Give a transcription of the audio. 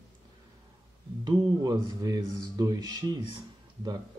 2 vezes 2x dá